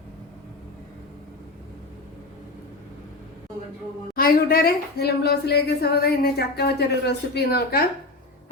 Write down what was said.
Hi കൂട്ടുകാരെ, ഹെലം ബ്ലോസിലേക്ക് സ്വാഗതം. ഇന്ന് ചക്ക വെച്ചൊരു റെസിപ്പി നോക്കാം.